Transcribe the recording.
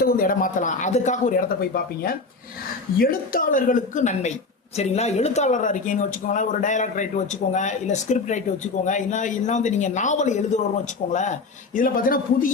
வந்து இடம் மாற்றலாம், அதுக்காக ஒரு இடத்த போய் பார்ப்பீங்க. எழுத்தாளர்களுக்கு நன்மை. சரிங்களா? எழுத்தாளராக இருக்கீங்கன்னு வச்சுக்கோங்களேன், ஒரு டயலாக் ரைட் வச்சுக்கோங்க, இல்லை ஸ்கிரிப்ட் ரைட் வச்சுக்கோங்க, இல்லை வந்து நீங்கள் நாவல் எழுதுறவரும் வச்சுக்கோங்களேன். இதில் பார்த்தீங்கன்னா புதிய